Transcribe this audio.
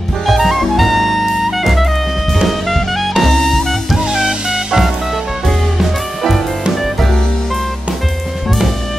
(no speech)